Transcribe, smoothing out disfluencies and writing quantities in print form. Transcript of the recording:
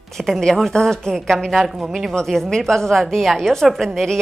Que tendríamos todos que caminar como mínimo 10.000 pasos al día y os sorprendería.